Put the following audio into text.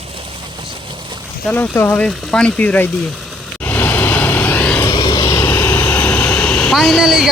ચલો તો હવે પાણી પીવરાઈ દઈએ. ફાઇનલી.